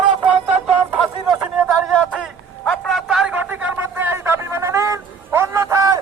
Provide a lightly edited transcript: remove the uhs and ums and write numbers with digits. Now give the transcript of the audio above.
50 জন ফাঁসির রশি নিয়ে দাঁড়িয়ে আছি। আপনারা 4 ঘটিকার মধ্যে এই দাবি মেনে নিন, অন্যথায়।